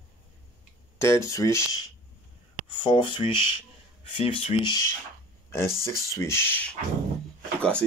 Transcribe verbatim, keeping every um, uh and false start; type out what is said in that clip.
third switch, fourth switch, fifth switch, and sixth switch. You can see.